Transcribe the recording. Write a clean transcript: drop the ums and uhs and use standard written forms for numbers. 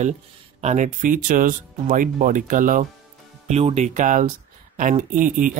And it features white body color, blue decals and EE.